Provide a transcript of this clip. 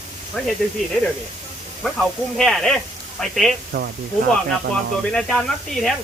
มันเห็นจังสี่ได้เดี๋ยวนี้ มันเขากุมแท้เด้ไปเตะ สวัสดี ผมบอกนะปลอมตัวเป็นอาจารย์นัตตี้แทน